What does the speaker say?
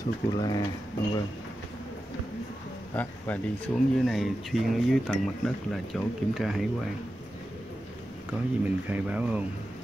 Sô cô la, vân vân. Đó, và đi xuống dưới này, chuyên ở dưới tầng mặt đất là chỗ kiểm tra hải quan. Có gì mình khai báo không?